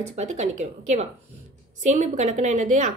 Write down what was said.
படித்து பார்த்து கணிக்கணும். ஓகேவா? சேமிப்பு கணக்குனா என்னது?